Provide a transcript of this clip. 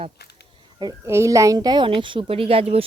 আর এই লাইনটায় অনেক সুপারি গাছ।